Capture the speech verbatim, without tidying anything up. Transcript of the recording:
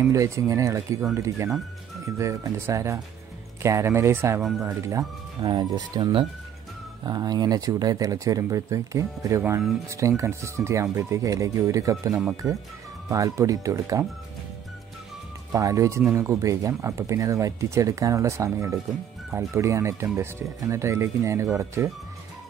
വെച്ച് ഇങ്ങനെ ഇളക്കിക്കൊണ്ടിരിക്കണം. ഇത് പഞ്ചസാര കാരമലൈസ് ആവാൻ പാടില്ല. ജസ്റ്റ് ഒന്ന് ഇങ്ങനെ ചൂടായി തിളച്ച് വരുമ്പോഴത്തേക്ക് ഒരു one string consistency ആകുമ്പോഴത്തേക്ക് അതിലേക്ക് ഒരു കപ്പ് നമുക്ക് പാൽപ്പൊടി ഇട്ട് കൊടുക്കാം. പാൽ വെച്ച് നിങ്ങൾക്ക് ഉപയോഗിക്കാം. അപ്പോൾ പിന്നെ അത് വറ്റിച്ചെടുക്കാനുള്ള സമയമെടുക്കും. പാൽപ്പൊടിയാണ് ഏറ്റവും ബെസ്റ്റ്. എന്നിട്ട് അതിലേക്ക് ഞാൻ കുറച്ച്